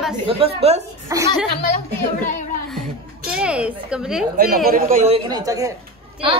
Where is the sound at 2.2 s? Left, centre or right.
Left.